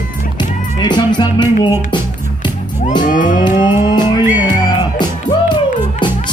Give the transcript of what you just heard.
Here comes that moonwalk. Oh, yeah. Woo!